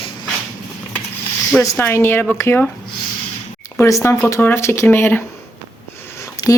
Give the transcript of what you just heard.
Burası da aynı yere bakıyor. Burası tam fotoğraf çekilme yeri.